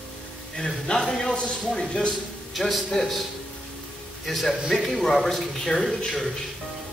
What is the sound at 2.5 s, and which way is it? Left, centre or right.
Speech, centre.